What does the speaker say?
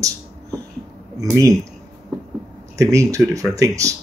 mean. They mean two different things.